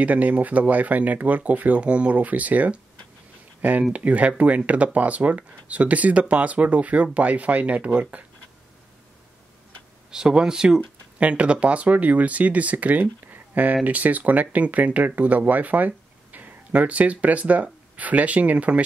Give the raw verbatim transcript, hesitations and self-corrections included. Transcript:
The name of the Wi-Fi network of your home or office here, and you have to enter the password. So this is the password of your Wi-Fi network. So once you enter the password, you will see this screen and it says connecting printer to the Wi-Fi. Now it says press the flashing information.